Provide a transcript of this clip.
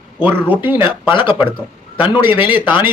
ஒரு ரொட்டீனை பழக்கப்படுத்தும். தன்னுடைய வேலையை தானே.